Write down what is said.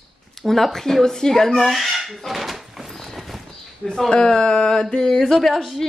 On a pris aussi également des aubergines.